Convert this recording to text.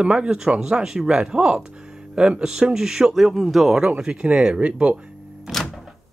The magnetron's actually red hot. As soon as you shut the oven door, I don't know if you can hear it, but